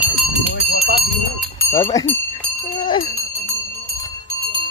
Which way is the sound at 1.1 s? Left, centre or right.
Centre.